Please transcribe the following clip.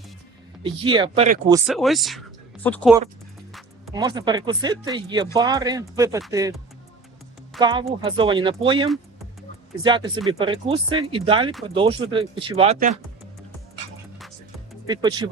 Є перекуси, ось фудкорт. Можна перекусити, є бари, випити каву, газовані напої, взяти собі перекуси і далі продовжувати відпочивати.